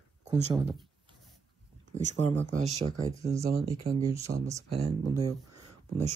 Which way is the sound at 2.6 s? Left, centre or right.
Centre.